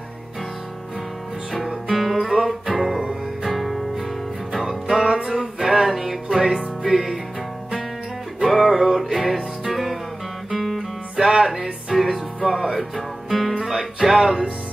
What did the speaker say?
Of a boy, no thoughts of any place to be. The world is dark, sadness is a far domain, like jealousy.